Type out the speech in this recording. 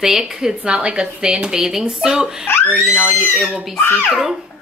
thick. It's not like a thin bathing suit where, you know, it will be see-through.